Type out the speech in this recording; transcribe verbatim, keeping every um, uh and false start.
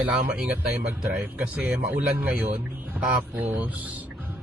Kailangan maingat tayo mag-drive kasi maulan ngayon. Tapos,